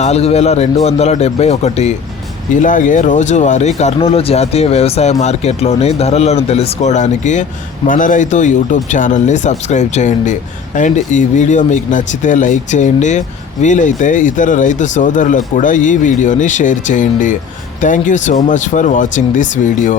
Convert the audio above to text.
4271. ఇలాగే రోజువారీ కర్నూలు జాతీయ వ్యవసాయ మార్కెట్లోని ధరలను తెలుసుకోవడానికి మన రైతు యూట్యూబ్ ఛానల్ని సబ్స్క్రైబ్ చేయండి. అండ్ ఈ వీడియో మీకు నచ్చితే లైక్ చేయండి. వీలైతే ఇతర రైతు సోదరులకు కూడా ఈ వీడియోని షేర్ చేయండి. Thank you so much for watching this video.